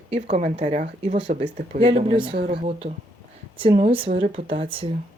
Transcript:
І в коментарях, і в особистих повідомленнях. Я люблю свою роботу, ціную свою репутацію.